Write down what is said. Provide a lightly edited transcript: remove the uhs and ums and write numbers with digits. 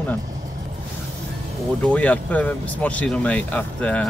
Och då hjälper Smartsilo mig att